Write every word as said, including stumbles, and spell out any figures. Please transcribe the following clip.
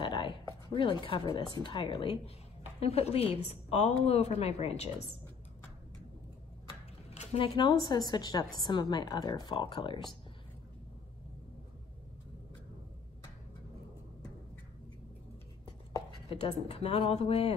That I really cover this entirely and put leaves all over my branches. And I can also switch it up to some of my other fall colors. If it doesn't come out all the way,